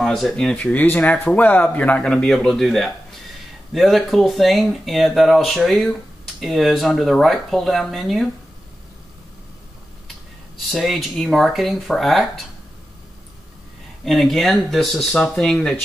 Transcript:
It. And if you're using Act4Web, you're not going to be able to do that. The other cool thing that I'll show you is under the right pull-down menu, Sage eMarketing for ACT. And again, this is something that